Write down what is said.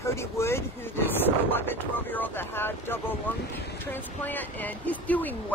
Cody Wood, who this 11, 12-year-old that had double lung transplant, and he's doing